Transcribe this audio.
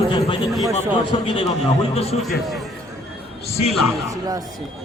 By the team of Jote Sangeet Ganga. Who is the shooter? Sheila. Sheila আসছে।